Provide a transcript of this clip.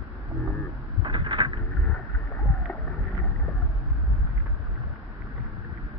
(no speech)